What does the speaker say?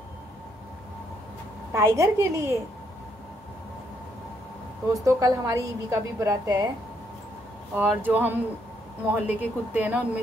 Tiger के लिए। दोस्तों कल हमारी ईवी का भी व्रत है और जो हम मोहल्ले के कुत्ते हैं ना उनमें।